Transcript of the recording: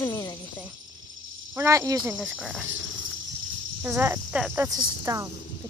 Mean anything. We're not using this grass. Cause that's just dumb.